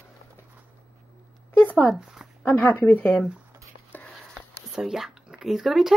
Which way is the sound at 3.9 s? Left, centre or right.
Left.